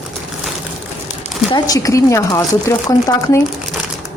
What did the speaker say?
Датчик рівня газу трьохконтактний.